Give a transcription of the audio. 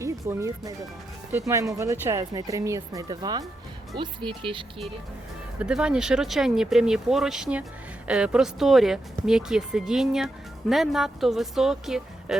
І двомісний диван. Тут маємо величезний тримісний диван у світлій шкірі. В дивані широченні прямі поручні, просторі м'які сидіння, не надто високі.